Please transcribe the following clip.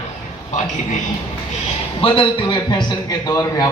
बाकी नहीं। बदलते हुए फैशन के दौर में।